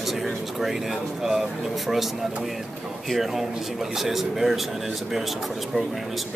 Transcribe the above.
In here was great, and for us to not win here at home is, like you said, it's embarrassing. It's embarrassing for this program. It's